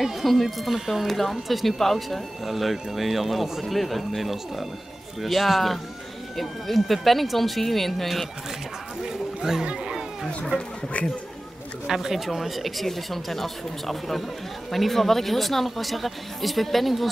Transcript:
Tot nu toe van de film Milan. Het is nu pauze. Ja, leuk. Alleen jammer dat het Nederlandstalig. Voor de rest is het leuk. Bij Paddington zie je het nu niet. Nee joh, hij begint. Hij begint, jongens. Ik zie jullie zo meteen als de film is afgelopen. Maar in ieder geval, wat ik heel snel nog wil zeggen, is bij Paddington.